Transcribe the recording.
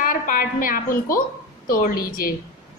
4 part में आप उनको तोड़ लीजिए।